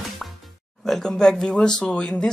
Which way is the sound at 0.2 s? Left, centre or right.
Centre.